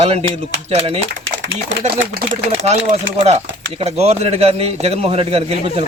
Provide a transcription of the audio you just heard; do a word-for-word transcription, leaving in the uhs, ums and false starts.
వాలంటీర్లు కృషి చేయాలని ఈ కృతజ్ఞత గుర్తుపెట్టుకున్న కాలనీ వాసులు కూడా ఇక్కడ గోవర్ధన్ రెడ్డి గారిని, జగన్మోహన్ రెడ్డి గారిని గెలిపించాలని.